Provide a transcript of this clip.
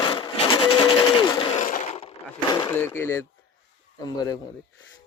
असे टोकळे केलेत नंबर 1 मध्ये.